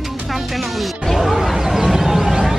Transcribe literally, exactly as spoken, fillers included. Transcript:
Something on.